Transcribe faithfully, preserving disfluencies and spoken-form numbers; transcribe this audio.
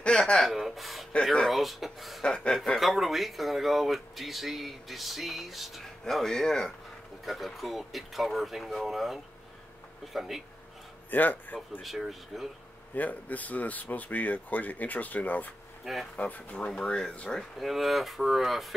You know, heroes. For cover of the week, I'm gonna go with D C DCeased. Oh yeah. It's got that cool it cover thing going on. It's kinda neat. Yeah. Hopefully the series is good. Yeah, this is supposed to be uh, quite interesting of, Yeah. of the rumor is, right? And uh, for uh,